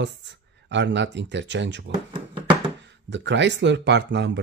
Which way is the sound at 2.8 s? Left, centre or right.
Right.